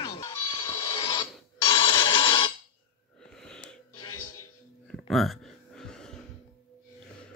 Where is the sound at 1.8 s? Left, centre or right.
Centre.